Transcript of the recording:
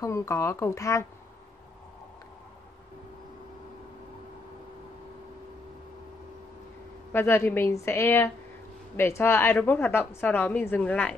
Không có cầu thang. Và giờ thì mình sẽ để cho iRobot hoạt động, sau đó mình dừng lại.